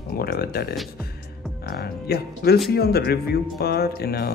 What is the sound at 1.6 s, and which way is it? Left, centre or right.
Speech, left.